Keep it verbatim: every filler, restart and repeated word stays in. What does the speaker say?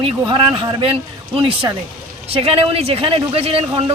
উনি গোহারান হারবেন উনিশ সালে, সেখানে উনি যেখানে ঢুকেছিলেন খণ্ড।